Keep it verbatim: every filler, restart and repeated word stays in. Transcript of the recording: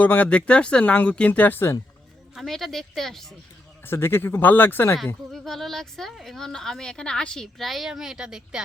বাগান দেখতে আসছেন না আঙ্গুর কিনতে আসছেন? আমি এটা দেখতে আসছি। আচ্ছা, দেখে কি খুব ভালো লাগছে নাকি? হ্যাঁ, খুবই ভালো লাগছে। এখন আমি এখানে আসি প্রায়ই, আমি এটা দেখতে।